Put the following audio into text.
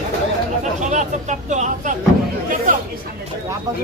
সবাই।